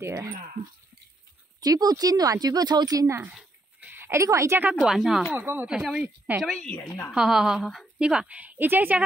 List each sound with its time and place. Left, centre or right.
0.0 s speech: right
1.6 s speech: right
3.9 s a woman's voice: right
4.8 s a woman's voice: centre
5.3 s a woman's voice: right
5.7 s a woman's voice: centre
6.4 s a woman's voice: centre
6.7 s a woman's voice: left
7.1 s a woman's voice: centre
8.0 s a woman's voice: centre